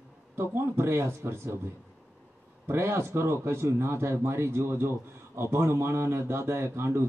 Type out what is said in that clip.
તો કોણ પ્રયાસ કરશે ભાઈ? પ્રયાસ કરો, કશું ના થાય. મારી જુઓ, જો અભણ માણાને દાદાએ કાંડું.